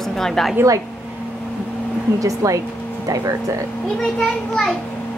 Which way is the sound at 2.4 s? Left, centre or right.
Right.